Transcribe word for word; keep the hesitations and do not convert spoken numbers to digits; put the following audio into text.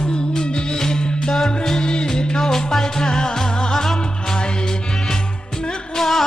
ดีเดินรีบเข้าไปถามไทย นึกว่า